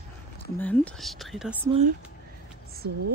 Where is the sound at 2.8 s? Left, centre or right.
Right.